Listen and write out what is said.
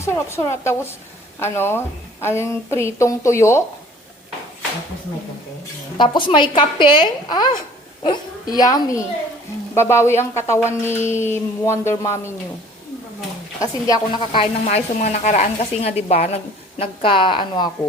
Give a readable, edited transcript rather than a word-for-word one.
Sarap-sarap. Tapos, ano, yung pritong tuyo. Tapos may kape. Tapos may kape. Ah, yummy. Babawi ang katawan ni Wonder Mommy niyo. Kasi hindi ako nakakain ng maayos sa mga nakaraan kasi nga 'di ba, nagka ano ako.